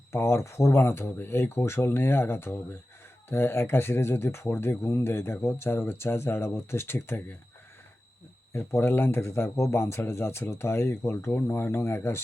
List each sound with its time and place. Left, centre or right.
0.1 s speech: left
8.5 s speech: left